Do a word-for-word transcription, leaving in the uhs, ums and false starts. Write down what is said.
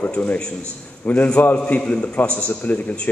Donations. We'll involve people in the process of political change.